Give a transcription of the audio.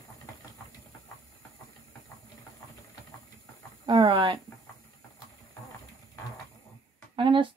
Alright. I'm going to